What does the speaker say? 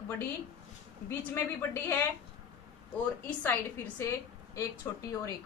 बड़ी, बीच में भी बड़ी है और इस साइड फिर से एक छोटी और एक।